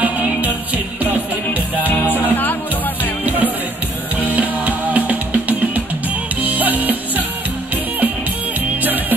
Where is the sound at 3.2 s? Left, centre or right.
Right.